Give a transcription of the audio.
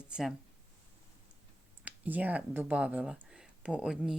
Я додала по одній.